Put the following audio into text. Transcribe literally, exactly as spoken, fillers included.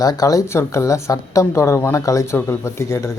கலை சொற்களில் சட்டம் தொடர்பான கலை சொற்கள் பற்றி கேட்டிருக்காங்க.